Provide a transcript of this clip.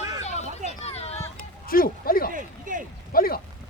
주유 빨리 가. 빨리 가.